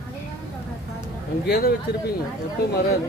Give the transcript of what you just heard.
அங்கேயே தான் வச்சுருப்பீங்க, எப்போ வராது.